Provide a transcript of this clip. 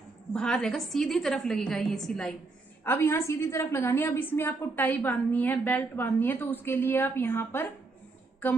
बाहर रहेगा, सीधी तरफ लगेगा ये सिलाई। अब यहाँ सीधी तरफ लगानी है। अब इसमें आपको टाई बांधनी है, बेल्ट बांधनी है, तो उसके लिए आप यहाँ पर